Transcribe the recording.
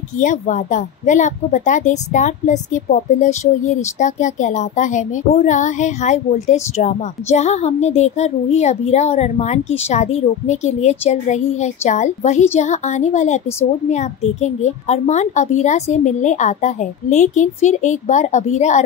किया वादा। वेल, आपको बता दें, स्टार प्लस के पॉपुलर शो ये रिश्ता क्या कहलाता है में हो रहा है high voltage drama, जहां हमने देखा रूही अभीरा और अरमान की शादी रोकने के लिए चल रही है चाल। वही जहां आने वाले एपिसोड में आप देखेंगे अरमान अभीरा से मिलने आता है, लेकिन फिर एक बार अभीरा।